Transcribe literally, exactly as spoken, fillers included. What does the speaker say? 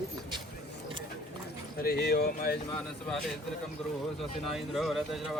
हरिः ओम. यजमानस्य बाले तिलकं गुरुः स्वस्ति न इन्द्रो रथश्रव.